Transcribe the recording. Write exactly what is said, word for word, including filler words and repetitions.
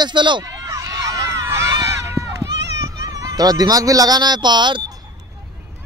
Fellow, थोड़ा दिमाग भी लगाना है पार्थ।